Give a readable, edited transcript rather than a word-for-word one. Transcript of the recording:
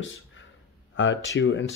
To